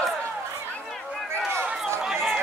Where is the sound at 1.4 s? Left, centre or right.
Right.